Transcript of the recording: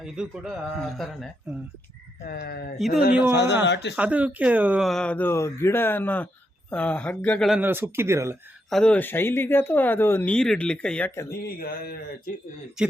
ಇದು ಕೂಡ ಆ ಥರನೇ. ಇದು ನೀವು ಸಾಧಾರಣ ಆರ್ಟಿಸ್ಟ್. ಅದಕ್ಕೆ ಅದು ಗಿಡನ ಹಗ್ಗಗಳನ್ನು ಸುಕ್ಕಿದಿರಲ್ಲ, ಅದು ಶೈಲಿಗೆ ಅಥವಾ ಅದು ನೀರಿಡ್ಲಿಕ್ಕೆ, ಯಾಕೆ ಅದು? ನೀವೀಗ.